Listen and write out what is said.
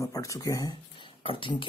में पढ़ चुके हैं। अर्थिंग।